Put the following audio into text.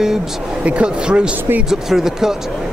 It cuts through, speeds up through the cut.